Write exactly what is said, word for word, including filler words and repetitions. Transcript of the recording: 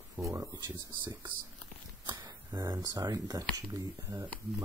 four, which is six. And sorry, that should be uh,